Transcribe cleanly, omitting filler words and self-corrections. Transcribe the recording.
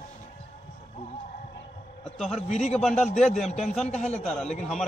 तोहर बीड़ी के bundle they them, tension काहे लेता रहा, लेकिन हमर।